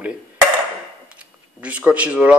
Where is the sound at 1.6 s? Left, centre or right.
Centre.